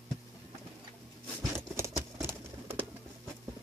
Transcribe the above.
(no speech)